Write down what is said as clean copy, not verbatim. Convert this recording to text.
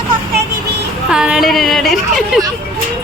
ಹಾಂ, ನಡೀರಿ ನಡೀರಿ.